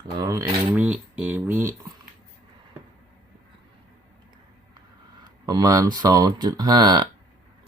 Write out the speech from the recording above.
ของเอมิ เอมิ ประมาณ 2.5